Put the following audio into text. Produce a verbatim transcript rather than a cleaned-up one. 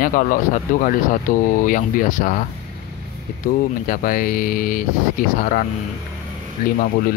Kalau satu kali satu yang biasa itu mencapai kisaran lima puluh.